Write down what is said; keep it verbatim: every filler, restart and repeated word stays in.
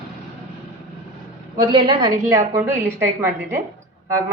ಮೊದಲೆಲ್ಲ ನಾನು ಇಲ್ಲಿ ಹಾಕ್ಕೊಂಡು ಇಲ್ಲಿ ಸ್ಟ್ರೈಟ್ ಮಾಡ್ತಿದ್ದೆ. ಆಗ.